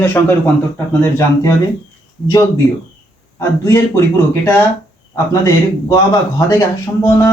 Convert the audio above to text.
সংখ্যার রূপান্তরটা আপনাদের জানতে হবে, যোগ বিয়োগ। আর দুইয়ের পরিপূরক, এটা আপনাদের গ বা ঘ থেকে আসার সম্ভাবনা।